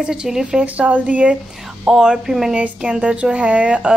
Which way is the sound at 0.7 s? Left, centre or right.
Right.